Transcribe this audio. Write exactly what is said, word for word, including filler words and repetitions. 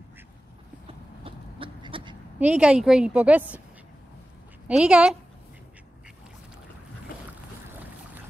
Here you go, you greedy buggers. Here you go.